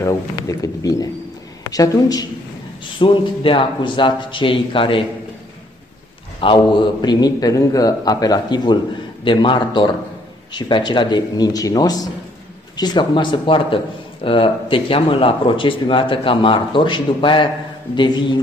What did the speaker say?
Rău decât bine. Și atunci sunt de acuzat cei care au primit pe lângă apelativul de martor și pe acela de mincinos. Știți că acum se poartă, te cheamă la proces prima dată ca martor și după aia devii